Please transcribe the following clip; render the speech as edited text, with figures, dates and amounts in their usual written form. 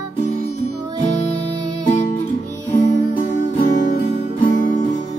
With you.